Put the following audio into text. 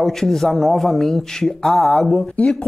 Utilizar novamente a água e